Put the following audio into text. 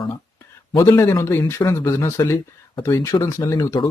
ಮೊದಲನೇದೇನು ಅಂದ್ರೆ, insurance business ಅಲ್ಲಿ ಅಥವಾ ಇನ್ಶೂರೆನ್ಸ್ ನಲ್ಲಿ ನೀವು.